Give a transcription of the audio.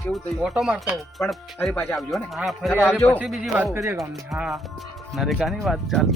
કેવું થયું? ઓટો મારતો હોઉં. પણ ફરી પાછા આવજો ને. ચાલો, હા, ફરી આવીએ, આવજો. પછી બીજી વાત કરીએ ગામની. હા, નરેગાની વાત ચાલતી.